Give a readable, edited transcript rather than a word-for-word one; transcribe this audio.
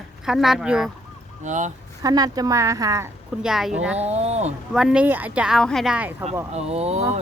เขานัดอยู่ เหรอ เขานัดจะมาหาคุณยายอยู่นะ โอ้ วันนี้จะเอาให้ได้เขาบอก โอ้